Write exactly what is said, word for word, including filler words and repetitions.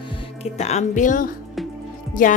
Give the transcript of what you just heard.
Kita ambil.